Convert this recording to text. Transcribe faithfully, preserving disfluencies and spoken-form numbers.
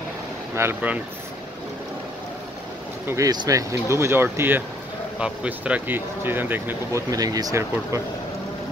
Melbourne, क्योंकि इसमें Hindu majority है, आपको इस तरह की चीज़ें देखने को बहुत मिलेंगी इस एयरपोर्ट पर।